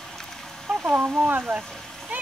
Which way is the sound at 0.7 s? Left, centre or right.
Right.